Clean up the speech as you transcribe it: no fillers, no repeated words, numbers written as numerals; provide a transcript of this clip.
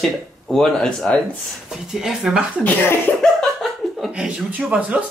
Steht One als 1. WTF, wer macht denn sowas? Hey, YouTube, was ist los?